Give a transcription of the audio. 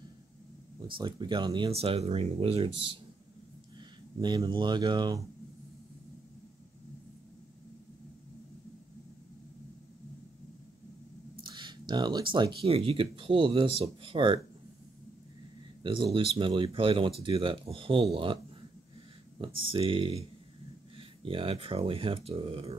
Looks like we got on the inside of the ring the Wizards name and logo. Now it looks like here you could pull this apart. It is a loose metal. You probably don't want to do that a whole lot. Let's see. Yeah, I'd probably have to